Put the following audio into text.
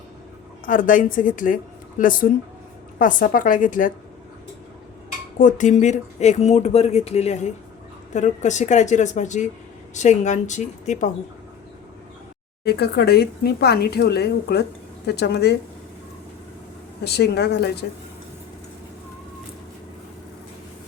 अर्धा इंच घेतले, लसूण 5-6 पाकळ्या घेतल्यात, कोथिंबीर एक मूठभर घेतलेली आहे. तर कशी करायची रसभाजी शेंगांची ते पाहू. एका कढईत मी पाणी ठेवलं आहे उकळत, त्याच्यामध्ये शेंगा घालायच्या.